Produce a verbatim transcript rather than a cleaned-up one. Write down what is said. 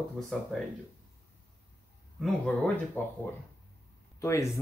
Высота идет. Ну, вроде похоже. То есть